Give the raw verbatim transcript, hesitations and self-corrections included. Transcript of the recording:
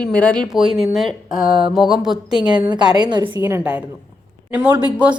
മിററിൽ പോയി നിന്ന് ആ, മുഖം പൊത്തി ഇങ്ങനെ നിന്ന് കരയുന്ന ഒരു സീനുണ്ടായിരുന്നു. Anumol big boss.